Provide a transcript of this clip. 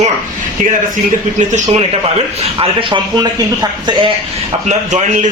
সমান, ঠিক আছে, একটা সিঙ্গেল ফিটনেসের সমান এটা পাবেন। আর এটা সম্পূর্ণ কিন্তু থাকছে আপনার জয়েন্টলেস।